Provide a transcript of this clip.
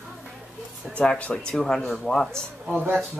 It's actually 200 watts. Oh, that's